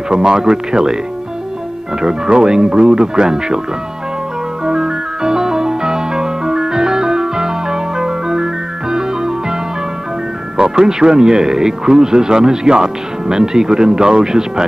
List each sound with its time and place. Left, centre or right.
0.1 s speech: right
2.0 s speech: right
4.6 s music: right
10.6 s speech: right